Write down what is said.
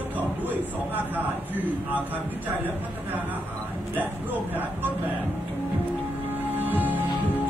ประกอบด้วย 2 อาคาร คืออาคารวิจัยและพัฒนาอาหาร และโรงงานต้นแบบ